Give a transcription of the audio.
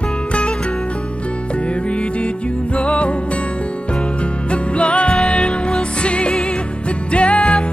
Mary, did you know the blind will see, the deaf?